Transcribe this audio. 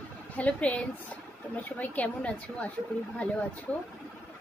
Hello friends, তোমরা সবাই কেমন আছো? আশা করি ভালো আছো।